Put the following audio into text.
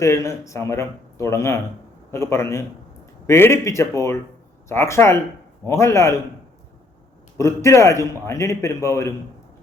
7-ന് സമരം തുടങ്ങുകയാണ് എന്നൊക്കെ പറഞ്ഞ് പേടിപ്പിച്ചപ്പോൾ സാക്ഷാൽ മോഹൻലാലും പൃഥ്വിരാജും ആന്റണി പെരുമ്പാവൂരും.